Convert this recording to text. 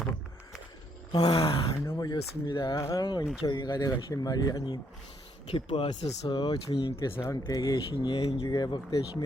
와, 너무 좋습니다. 은총이 가득하신 마리아님, 기뻐하소서. 주님께서 함께 계시니 행복에 복되시며.